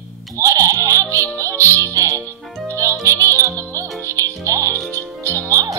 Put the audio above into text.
What a happy mood she's in. Though Minnie on the Move is best. Tomorrow.